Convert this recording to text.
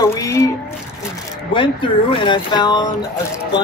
We went through and I found a bunch.